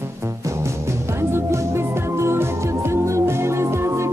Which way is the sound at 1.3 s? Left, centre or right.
Right.